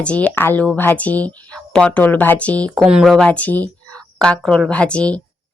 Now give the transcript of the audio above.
আলু ভাজি, পটল ভাজি, কুমড়ো ভাজি, কাঁকরোল ভাজি।